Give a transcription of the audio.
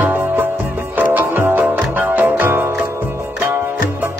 (no speech)